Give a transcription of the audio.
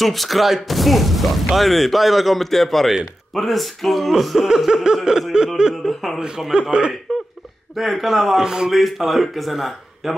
Subscribe button. Ai niin, päiväkommenttien pariin. Kommentoi. Teidän kanava on mun listalla ykkösenä. Ja